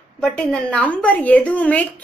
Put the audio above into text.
but இந்த number எதுவுமே